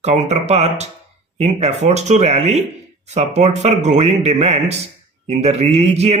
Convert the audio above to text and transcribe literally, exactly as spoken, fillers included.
Counterpart in efforts to rally support for growing demands in the region.